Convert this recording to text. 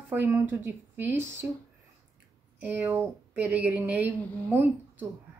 Foi muito difícil, eu peregrinei muito.